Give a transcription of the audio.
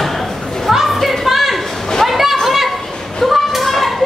खास किरपान, खंडा भरत, सुबह।